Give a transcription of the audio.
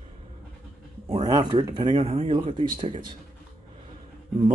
Or after it, depending on how you look at these tickets.